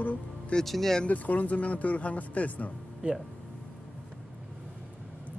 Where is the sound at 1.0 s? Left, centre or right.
Left.